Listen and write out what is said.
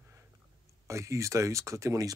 I used those because I didn't want to use